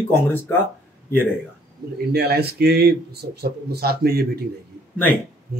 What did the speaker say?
कांग्रेस का ये रहेगा। इंडिया अलायंस के साथ में ये मीटिंग रहेगी? नहीं।